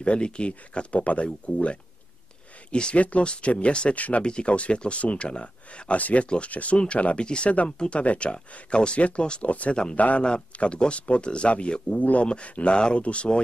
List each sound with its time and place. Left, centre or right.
0.0 s speech: left
3.0 s speech: left
4.2 s speech: left
6.2 s speech: left
10.2 s speech: left
12.0 s speech: left